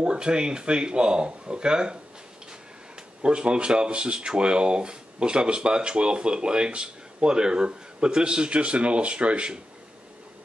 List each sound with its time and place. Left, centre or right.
0.0 s speech: right
3.2 s speech: right